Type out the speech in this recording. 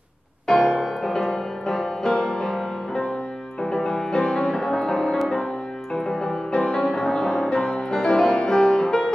(no speech)